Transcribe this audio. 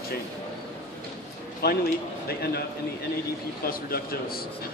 Chain. Finally, they end up in the NADP plus reductase.